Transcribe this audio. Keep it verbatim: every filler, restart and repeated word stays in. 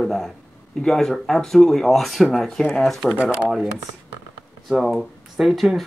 That. You guys are absolutely awesome. I can't ask for a better audience. So stay tuned.